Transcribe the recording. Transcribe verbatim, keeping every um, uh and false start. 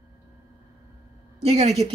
You're gonna get